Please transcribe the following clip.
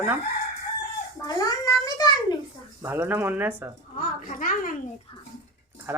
নাম? ভালো নামই তো অন্বেষা। ভালো নাম অন্বেষা। হ্যাঁ, খারাপ নাম লেখা। খারাপ।